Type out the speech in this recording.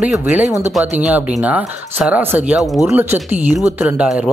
விலை வந்து பார்த்தீங்க அப்படின்னா சராசரியாக 1,22,000 ரூபா.